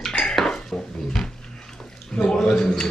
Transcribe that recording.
근데 와가지고 이제.